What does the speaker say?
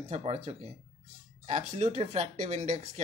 में पढ़ चुके हैं। Absolute refractive index क्या?